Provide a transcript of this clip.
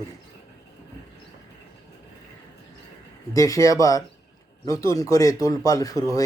দেশে আবার নতুন করে তোলপাড় শুরু হয়ে।